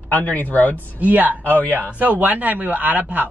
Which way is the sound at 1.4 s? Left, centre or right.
Left.